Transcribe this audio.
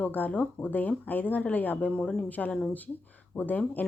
యోగాలో ఉదయం 5:53 నుంచి ఉదయం.